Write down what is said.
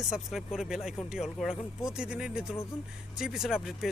Subscribe করে bell আইকনটি all করে রাখুন। প্রতিদিনের নিত্য নতুন থ্রি পিসের আপডেট পেয়ে।